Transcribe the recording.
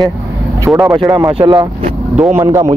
छोटा बछड़ा माशाल्लाह, 2 मन का।